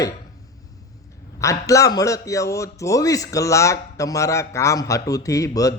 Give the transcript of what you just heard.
આટલા મળતિયાઓ 24 કલાક તમારા કામ હાટુથી.